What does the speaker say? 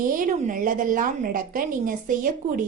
மேலும் நல்லதெல்லாம் நடக்க நீங்க செய்யக்கூடிய